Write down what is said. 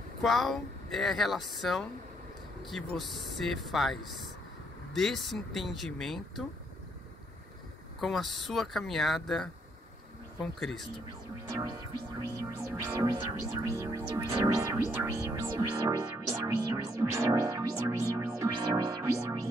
Qual é a relação que você faz desse entendimento com a sua caminhada com Cristo?